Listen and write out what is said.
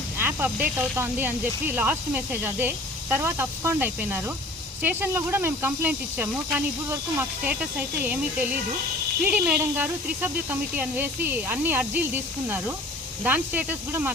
App update అవుతోంది అని చెప్పి లాస్ట్ మెసేజ్ అదే. తర్వాత అబ్స్కాండ్ అయిపోయినారు. స్టేషన్లో కూడా మేము కంప్లైంట్ ఇచ్చాము, కానీ ఇప్పుడు వరకు మాకు స్టేటస్ అయితే ఏమీ తెలీదు. పీడీ మేడం గారు త్రిసభ్య కమిటీ అని వేసి అన్ని అర్జీలు తీసుకున్నారు. దాని స్టేటస్ కూడా మాకు.